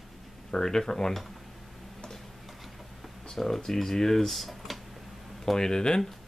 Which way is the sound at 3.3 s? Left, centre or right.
Centre.